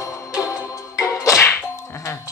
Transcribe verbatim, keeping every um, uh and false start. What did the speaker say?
Haha.